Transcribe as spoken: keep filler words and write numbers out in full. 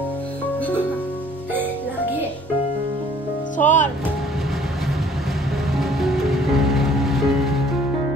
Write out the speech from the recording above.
লাগে। সর।